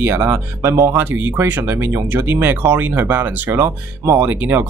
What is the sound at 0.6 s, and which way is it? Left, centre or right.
Speech, right.